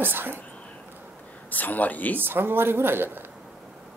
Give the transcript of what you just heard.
3割？ 3割ぐらいじゃない？